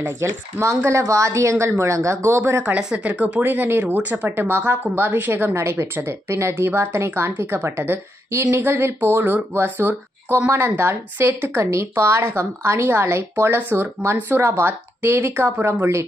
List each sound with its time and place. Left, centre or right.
0.0 s speech: right
2.8 s speech: centre
5.5 s speech: right